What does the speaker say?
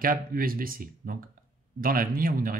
Câble USB-C. Donc dans l'avenir, vous n'aurez